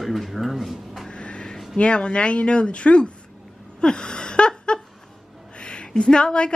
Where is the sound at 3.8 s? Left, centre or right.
Centre.